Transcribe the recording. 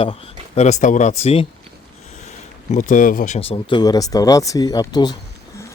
Restauracji, bo to właśnie są tyły restauracji, a tu